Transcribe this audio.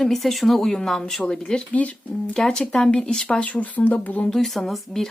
İse şuna uyumlanmış olabilir. Gerçekten bir iş başvurusunda bulunduysanız, bir